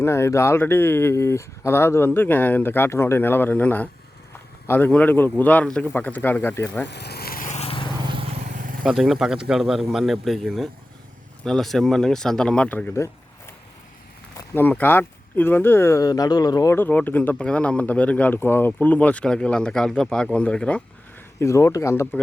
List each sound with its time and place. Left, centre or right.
0.0 s speech: left
8.8 s speech: centre
12.6 s speech: left
14.5 s speech: left
16.0 s speech: left
16.7 s speech: left
17.3 s speech: centre
18.3 s speech: left
19.2 s speech: centre
21.3 s speech: left